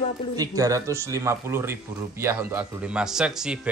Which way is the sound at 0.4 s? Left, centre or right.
Centre.